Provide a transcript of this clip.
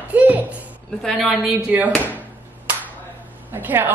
Nathaniel, I need you. I can't.